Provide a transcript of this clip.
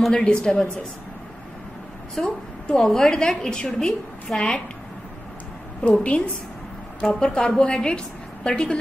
Hormonal disturbances. So to avoid that, it should be fat, proteins, proper carbohydrates, particularly.